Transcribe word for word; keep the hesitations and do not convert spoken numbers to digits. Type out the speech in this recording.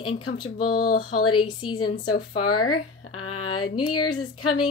And comfortable holiday season so far. Uh, New Year's is coming.